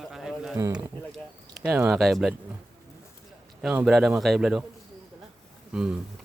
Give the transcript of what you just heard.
Yan mga ka-high blood. Yan mga brada mga ka-high blood oh.